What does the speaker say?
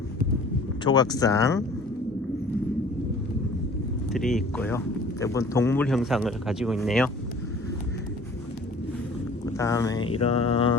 조각상들이 있고요. 대부분 동물 형상을 가지고 있네요. 그 다음에 이런